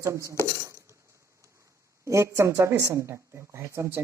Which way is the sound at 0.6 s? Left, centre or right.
Right.